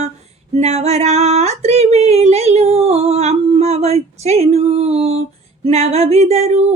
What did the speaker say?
నవరాత్రి వేళలో అమ్మ వచ్చెను, నవవిధ.